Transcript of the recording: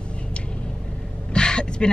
It's been